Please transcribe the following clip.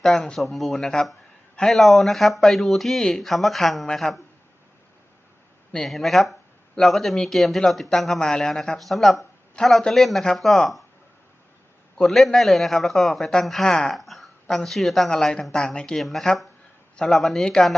ตั้งสมบูรณ์นะครับ ให้เรานะครับไปดูที่คำว่าคลังนะครับ นี่เห็นไหมครับ เราก็จะมีเกมที่เราติดตั้งเข้ามาแล้วนะครับสำหรับถ้าเราจะเล่นนะครับ ก็ กดเล่นได้เลยนะครับ แล้วก็ไปตั้งค่าตั้งชื่อตั้งอะไรต่างๆ ในเกมนะครับ สำหรับวันนี้การ